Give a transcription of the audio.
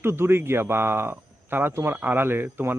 একটু দূরে গিয়া বা তারা তোমার আড়ালে তোমার।